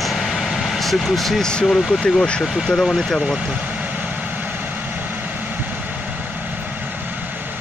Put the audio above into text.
Ce coup-ci sur le côté gauche, tout à l'heure on était à droite.